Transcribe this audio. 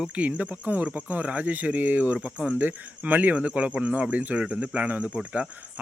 Okay, இந்த பக்கம் ஒரு பக்கம் ராஜேஸ்வரி ஒரு பக்கம் வந்து மல்லியை வந்து கொலை பண்ணணும் அப்படின்னு சொல்லிட்டு வந்து பிளானை வந்து போட்டுட்டா.